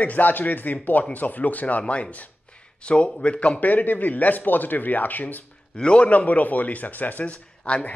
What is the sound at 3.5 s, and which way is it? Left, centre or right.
Speech, left.